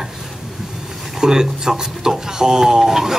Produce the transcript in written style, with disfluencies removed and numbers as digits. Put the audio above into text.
これザクッと。はあ。